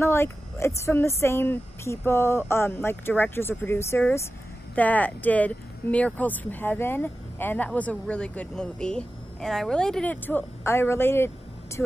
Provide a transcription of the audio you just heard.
Like, it's from the same people, like directors or producers that did Miracles from Heaven, and that was a really good movie. And I related to